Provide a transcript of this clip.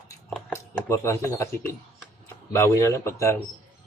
Importante, nakatipid. Bawi na lang pagka.